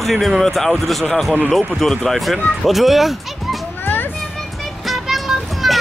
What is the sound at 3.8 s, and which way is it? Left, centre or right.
Children playing, left.